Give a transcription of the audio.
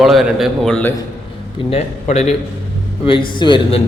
വരുന്നുണ്ട് മുകളിൽ. പിന്നെ ഇവിടെ ഒരു വേസ് വരുന്നുണ്ട്.